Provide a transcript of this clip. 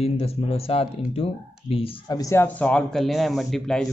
3.7 into 20। अब इसे आप सॉल्व कर लेना है, मल्टीप्लाई।